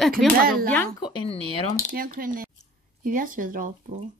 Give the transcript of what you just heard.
Ecco, abbiamo fatto bianco e nero. Bianco e nero. Mi piace troppo.